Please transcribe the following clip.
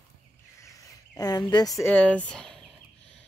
And this is